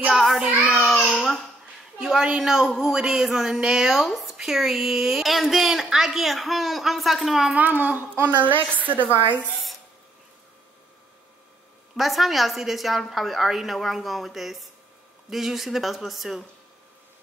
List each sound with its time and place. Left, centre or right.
0.1 s child singing: centre
1.1 s babbling: centre
2.1 s a woman's voice: centre
7.5 s a woman's voice: right
12.0 s a woman's voice: centre